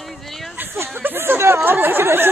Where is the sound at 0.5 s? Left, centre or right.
Right.